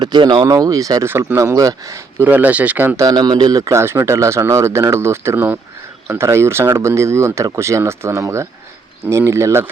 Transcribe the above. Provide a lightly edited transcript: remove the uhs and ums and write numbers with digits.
ಇರ್ತೀವಿ ನಾವು. ಈ ಸಾರಿ ಸ್ವಲ್ಪ ನಮ್ಗೆ ಇವರೆಲ್ಲ ಶಶಿಕಾಂತ ನಮ್ಮ ಮನೇಲಿ ಕ್ಲಾಸ್ಮೇಟ್ ಎಲ್ಲ ಸಣ್ಣವ್ರು ಇದ್ದ ನಡ್ದು ದೋಸ್ತರು ನಾವು. ಒಂಥರ ಇವ್ರ ಸಂಗಡ ಬಂದಿದ್ವಿ, ಒಂಥರ ಖುಷಿ ಅನ್ನಿಸ್ತದೆ ನಮ್ಗೆ. ನೀನು ಇಲ್ಲೆಲ್ಲ.